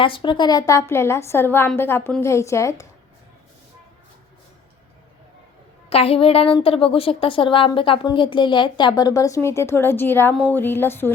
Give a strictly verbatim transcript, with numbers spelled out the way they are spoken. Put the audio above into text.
याच प्रकारे आता आपल्याला सर्व आंबे कापून घ्यायचे आहेत. काही वेळानंतर बघू शकता सर्व आंबे कापून घेतलेले आहेत. त्याबरोबरच मी इथे थोडं जिरा, मोहरी, लसूण.